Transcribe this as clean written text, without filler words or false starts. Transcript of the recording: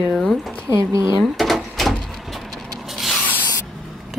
Kevin.